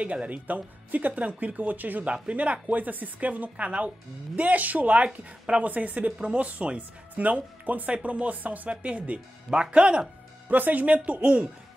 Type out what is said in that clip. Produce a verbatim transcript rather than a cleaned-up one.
Galera? Então fica tranquilo que eu vou te ajudar. Primeira coisa, se inscreva no canal, deixa o like para você receber promoções. Senão, quando sair promoção, você vai perder. Bacana? Procedimento um.